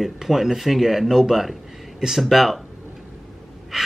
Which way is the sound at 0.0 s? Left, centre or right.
Centre.